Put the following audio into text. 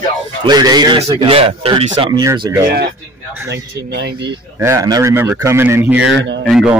Late 80s. Yeah, 30-something years ago. Yeah, 1990. Yeah, and I remember coming in here and going,